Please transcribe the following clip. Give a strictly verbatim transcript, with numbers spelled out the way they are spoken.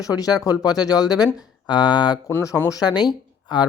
সরিষার খোল পচা জল দেবেন, কোনো সমস্যা নেই। আর।